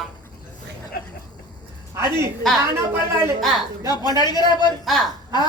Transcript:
அது நானா பரவாயில்ல. என் பொண்டாடிக்கிறா பாரு. ஆ.